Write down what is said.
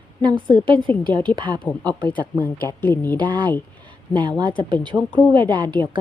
หนังสือเป็นสิ่งเดียวที่พาผมออกไปจากเมืองแกตลินนี้ได้ แม้ว่าจะเป็นช่วงครู่เวลาเดียวก็